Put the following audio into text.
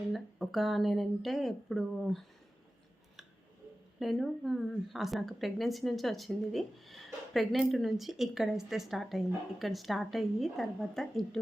ఒక నేనంటే ఇప్పుడు నేను అసలు నాకు ప్రెగ్నెన్సీ నుంచి వచ్చింది ఇది. ప్రెగ్నెంట్ నుంచి ఇక్కడ అయితే స్టార్ట్ అయింది. ఇక్కడ స్టార్ట్ అయ్యి తర్వాత ఇటు.